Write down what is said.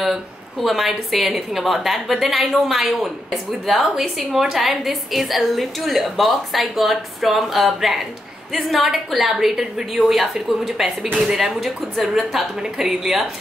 Who am I to say anything about that? But then I know my own. Without wasting more time, this is a little box I got from a brand. This is not a collaborated video या फिर कोई मुझे पैसे भी नहीं दे रहा है, मुझे खुद ज़रूरत था तो मैंने खरीद लिया।